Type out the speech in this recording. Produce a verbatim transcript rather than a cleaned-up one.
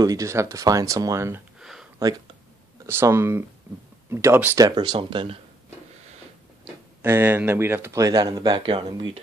You just have to find someone, like some dubstep or something, and then we'd have to play that in the background, and we'd.